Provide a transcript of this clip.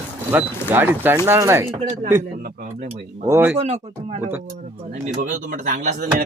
गाडी चढणार नाही. इकडेच लागले. पुन्हा प्रॉब्लेम होईल. होय. नको नको तुम्हाला. नाही, मी बघत होतो, म्हटलं चांगला असं.